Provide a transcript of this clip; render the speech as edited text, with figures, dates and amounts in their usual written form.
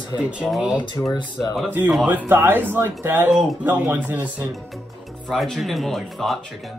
Him all to herself. Dude, with thighs like that, no one's innocent. Fried chicken, more like thought chicken.